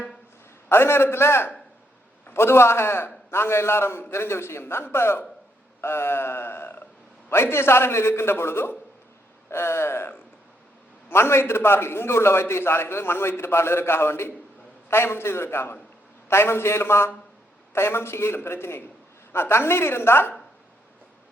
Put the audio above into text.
அதே நேரத்தில் பொதுவாக நாங்கள் எல்லாரும் தெரிஞ்ச விஷயம்தான். இப்போ வைத்தியசாலைகள் இருக்கின்ற பொழுது மண் வைத்திருப்பார்கள். இங்கு உள்ள வைத்தியசாலைகளில் மண் வைத்திருப்பார்கள். எதற்காக வேண்டி? தயமம் செய்வதற்காக வேண்டி. தயமம் செய்யலுமா? தயமம் செய்யலும், பிரச்சனை இல்லை. தண்ணீர் இருந்தால்.